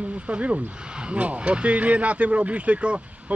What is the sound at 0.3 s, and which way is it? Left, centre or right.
Speech, right.